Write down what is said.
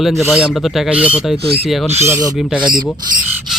বলেন যে ভাই আমরা তো টাকা দিয়ে প্রতারিত হয়েছি, এখন কীভাবে অগ্রিম টাকা দিব?